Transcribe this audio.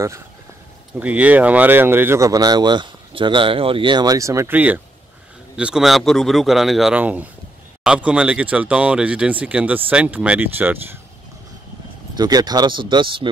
क्योंकि ये हमारे अंग्रेज़ों का बनाया हुआ जगह है और ये हमारी सेमेट्री है जिसको मैं आपको रूबरू कराने जा रहा हूँ। आपको मैं लेके चलता हूँ रेजिडेंसी के अंदर Saint Mary church, जो कि 1810 में।